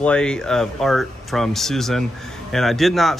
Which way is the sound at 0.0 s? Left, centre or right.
Centre.